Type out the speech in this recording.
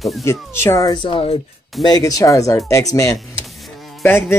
But we get Charizard, Mega Charizard X, man. Back then,